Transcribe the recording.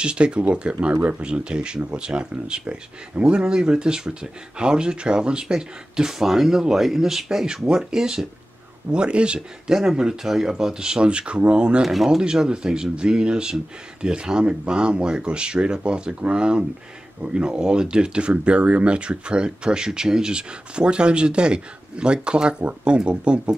Just take a look at my representation of what's happening in space. And we're going to leave it at this for today. How does it travel in space? Define the light in the space. What is it? What is it? Then I'm going to tell you about the sun's corona and all these other things, and Venus and the atomic bomb, why it goes straight up off the ground, and, you know, all the different barometric pressure changes 4 times a day, like clockwork. Boom, boom, boom, boom.